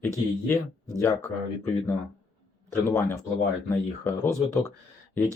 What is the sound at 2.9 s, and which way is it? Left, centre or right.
Speech, centre.